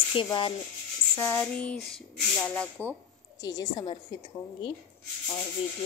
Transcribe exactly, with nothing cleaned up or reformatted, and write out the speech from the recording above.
इसके बाद सारी लाला को चीज़ें समर्पित होंगी और वीडियो।